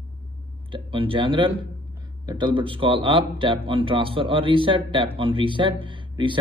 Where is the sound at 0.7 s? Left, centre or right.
Right.